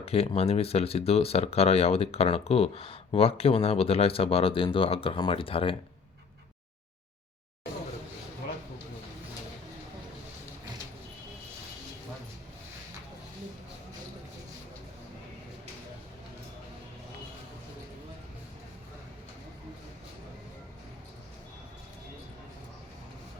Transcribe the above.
ಮನವಿ ಸಲ್ಲಿಸಿದ್ದು, ಸರ್ಕಾರ ಯಾವುದೇ ಕಾರಣಕ್ಕೂ ವಾಕ್ಯವನ್ನು ಬದಲಾಯಿಸಬಾರದು ಎಂದು ಆಗ್ರಹ ಮಾಡಿದ್ದಾರೆ.